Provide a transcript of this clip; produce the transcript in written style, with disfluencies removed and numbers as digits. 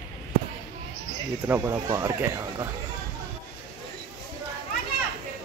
इतना बड़ा पार्क है यहाँ का।